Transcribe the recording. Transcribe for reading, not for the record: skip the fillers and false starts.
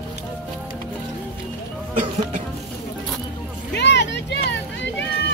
Gel.